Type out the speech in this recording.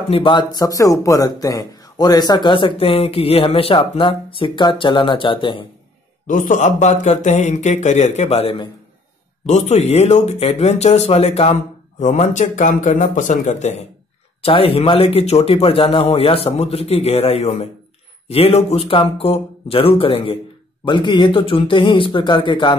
अपनी बात सबसे ऊपर रखते हैं और ऐसा कह सकते हैं कि ये हमेशा अपना सिक्का चलाना चाहते हैं। दोस्तों, अब बात करते हैं इनके करियर के बारे में। दोस्तों, ये लोग एडवेंचर्स वाले काम, रोमांचक काम करना पसंद करते हैं, चाहे हिमालय की चोटी पर जाना हो या समुद्र की गहराइयों में, ये लोग उस काम को जरूर करेंगे। बल्कि ये तो चुनते ही इस प्रकार के काम।